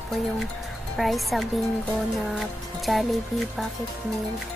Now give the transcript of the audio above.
Po yung price sa Bingo na Jollibee Bucket Meal.